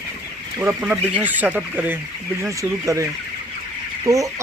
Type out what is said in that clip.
और अपना business setup करें, बिजनेस शुरू करें। तो।